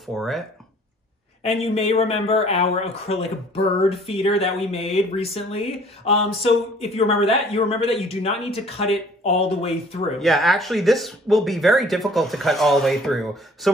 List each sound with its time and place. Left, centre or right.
0.0 s speech: centre
1.6 s speech: left
10.1 s speech: centre